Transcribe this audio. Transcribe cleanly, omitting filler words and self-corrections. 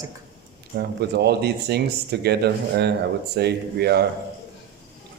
With all these things together, I would say we are.